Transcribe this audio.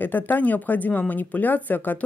Это та необходимая манипуляция, которая